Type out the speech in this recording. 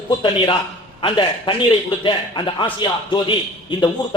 உப்பு தண்ணீரா? அந்த தண்ணீரை கொடுத்த அந்த ஆசியா ஜோதி இந்த ஊர்.